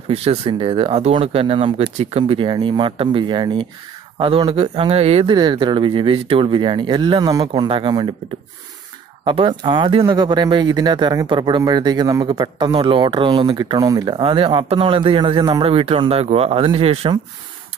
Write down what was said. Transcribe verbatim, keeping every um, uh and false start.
ഫിഷസിന്റേത്, അതുകൊണ്ട് തന്നെ നമുക്ക് ചിക്കൻ ബിരിയാണി, മട്ടൻ ബിരിയാണി, അതുകൊണ്ട് അങ്ങനെ ഏത് തരത്തിലുള്ള ബിരിയാണി, വെജിറ്റബിൾ ബിരിയാണി എല്ലാം നമുക്ക് ഉണ്ടാക്കാൻ വേണ്ടി പറ്റും. അപ്പോൾ ആദ്യം എന്നൊക്കെ പറയുമ്പോൾ ഇതിന്റെ അകത്ത് ഇറങ്ങി പുറപ്പെടുമ്പോഴത്തേക്ക് നമുക്ക് പെട്ടെന്നുള്ള ഓർഡറുകളൊന്നും കിട്ടണമെന്നില്ല. ആദ്യം അപ്പം നമ്മൾ എന്ത് ചെയ്യണമെന്ന് വെച്ചാൽ നമ്മുടെ വീട്ടിലുണ്ടാക്കുക. അതിനുശേഷം.